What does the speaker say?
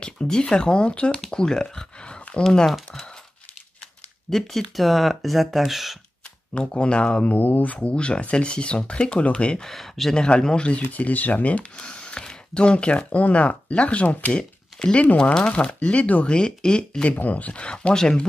Différentes couleurs. On a des petites attaches. Donc on a mauve, rouge. Celles-ci sont très colorées. Généralement, je les utilise jamais. Donc on a l'argenté, les noirs, les dorés et les bronzes. Moi, j'aime